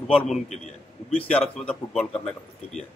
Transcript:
Football म्हणून केली आहे, ओबीसी आरक्षणाचा फुटबॉल करण्याकरता केली आहे.